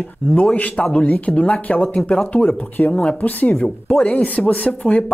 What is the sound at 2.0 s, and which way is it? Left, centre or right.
Speech, centre.